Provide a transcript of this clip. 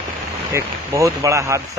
एक बहुत बड़ा हादसा।